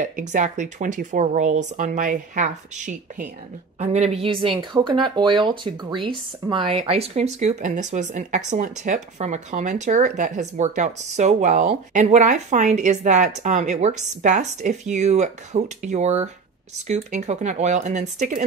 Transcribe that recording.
Exactly 24 rolls on my half sheet pan. I'm going to be using coconut oil to grease my ice cream scoop, and this was an excellent tip from a commenter that has worked out so well. And what I find is that it works best if you coat your scoop in coconut oil and then stick it in